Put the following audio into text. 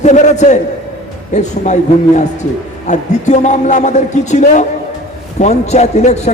পেরেছে? এই সময় ঘনিয়ে আসছে। আর দ্বিতীয় মামলা আমাদের কি ছিল? পঞ্চায়েত ইলেকশন।